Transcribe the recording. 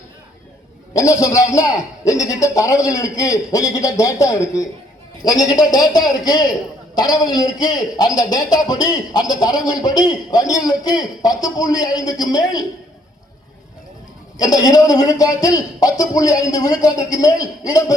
என்ன சொல்றாருன்னா, எங்க கிட்ட தரவுகள் இருக்கு, எங்க கிட்ட டேட்டா இருக்கு, எங்க கிட்ட டேட்டா இருக்கு, தரவுகள் இருக்கு. அந்த டேட்டா படி, அந்த தரவுகள் படி வன்னியர்களுக்கு 10.5க்கு மேல், இந்த 20 விழுக்காட்டில் 10.5 விழுக்காட்டிற்கு மேல் இடம்.